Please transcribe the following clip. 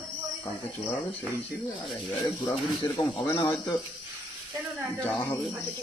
কালকে চলে হবে সেই হিসেবে। আর এবারে ঘোরাঘুরি সেরকম হবে না, হয়তো যা হবে।